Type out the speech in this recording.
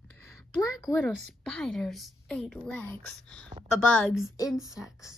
Black widow spiders, 8 legs, bugs, insects.